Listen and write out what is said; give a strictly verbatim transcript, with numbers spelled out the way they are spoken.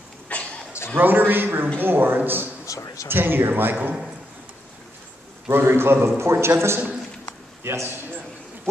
Rotary rewards tenure, Michael. Rotary Club of Port Jefferson? Yes.